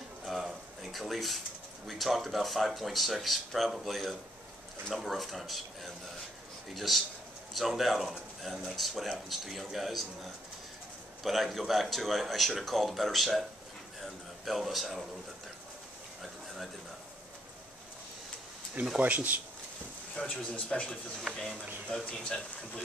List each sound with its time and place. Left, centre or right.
0.2 s a sound: centre
0.9 s speech: centre
18.9 s speech: right
20.2 s speech: left
21.2 s speech: centre
22.0 s speech: centre